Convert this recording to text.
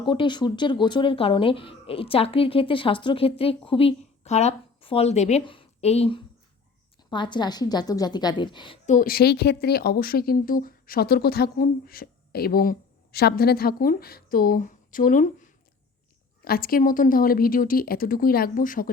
কর্কটে সূর্যের গোচরের কারণে এই চাকরির ক্ষেত্রে, স্বাস্থ্যক্ষেত্রে খুবই খারাপ ফল দেবে এই পাঁচ রাশির জাতক জাতিকাদের। তো সেই ক্ষেত্রে অবশ্যই কিন্তু সতর্ক থাকুন এবং সাবধানে থাকুন। তো চলুন, আজকের মতন তাহলে ভিডিওটি এতটুকুই রাখবো। সকলে।